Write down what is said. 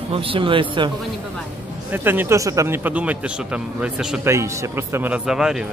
В общем, Леся, Такого не бывает. Это не то, что там, не подумайте, что там Леся что-то ищет. Просто мы разговариваем.